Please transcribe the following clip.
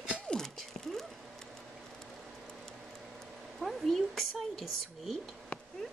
Want? Hmm? Why are you excited, sweet? Hmm?